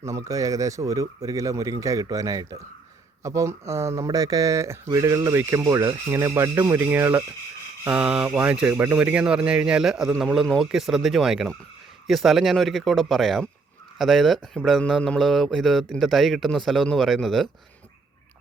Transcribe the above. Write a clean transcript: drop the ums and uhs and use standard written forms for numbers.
നമുക്ക് ഏകദേശം ഒരു കിലോ മുരിങ്ങയ്ക്ക കിട്ടുവാനായിട്ട്. അപ്പം നമ്മുടെയൊക്കെ വീടുകളിൽ വയ്ക്കുമ്പോൾ ഇങ്ങനെ ബഡ് മുരിങ്ങകൾ വാങ്ങിച്ച്, ബഡ് മുരിങ്ങ എന്ന് പറഞ്ഞു കഴിഞ്ഞാൽ അത് നമ്മൾ നോക്കി ശ്രദ്ധിച്ച് വാങ്ങിക്കണം. ഈ സ്ഥലം ഞാൻ ഒരിക്കൽ കൂടെ പറയാം. അതായത് ഇവിടെ നിന്ന് നമ്മൾ ഇതിന്റെ തൈ കിട്ടുന്ന സ്ഥലമെന്ന് പറയുന്നത്.